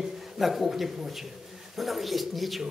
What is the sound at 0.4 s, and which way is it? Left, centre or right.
A man's voice, centre.